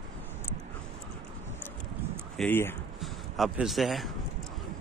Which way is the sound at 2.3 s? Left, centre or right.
Centre.